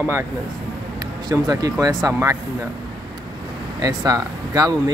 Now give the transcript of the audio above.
Máquinas. Estamos aqui com essa máquina, essa galoneira.